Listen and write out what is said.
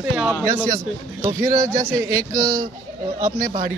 Yes yes. तो फिर जैसे एक अपने पहाड़ी।